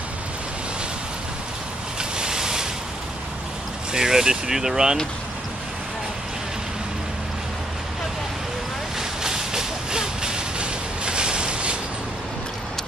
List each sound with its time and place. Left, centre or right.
2.0 s a sound: centre
3.9 s speech: centre
9.2 s vehicle: centre